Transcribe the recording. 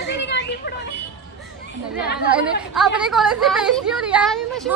اپنے کالج دی بے عزتی ہو رہی ہے۔